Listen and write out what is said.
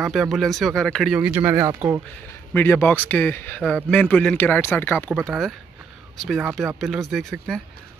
यहाँ पे एम्बुलेंस वगैरह खड़ी होंगी, जो मैंने आपको मीडिया बॉक्स के मेन पवेलियन के राइट साइड का आपको बताया। उस पर यहाँ पे आप पिलर्स देख सकते हैं।